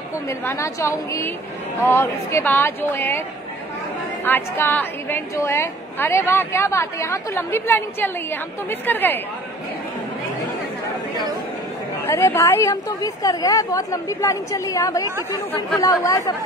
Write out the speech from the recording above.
आपको मिलवाना चाहूंगी और उसके बाद जो है आज का इवेंट जो है, अरे वाह क्या बात है, यहाँ तो लंबी प्लानिंग चल रही है, हम तो मिस कर गए। अरे भाई हम तो मिस कर गए, बहुत लंबी प्लानिंग चल रही है यहाँ भाई, टिफिन उफिन खुला हुआ है सब।